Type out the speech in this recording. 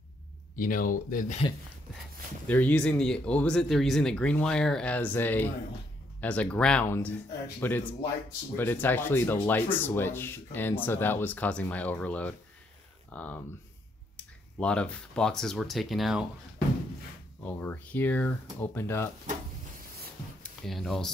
You know, they're using the, what was it? They're using the green wire as a ground, but it's actually the light switch, and so that was causing my overload. A lot of boxes were taken out over here, opened up, and also.